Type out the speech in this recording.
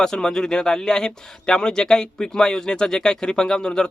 पासून मंजुरी देण्यात आलेली आहे. त्यामुळे जे काही पीक विमा योजनेचा जे काही खरीप हंगाम 2000.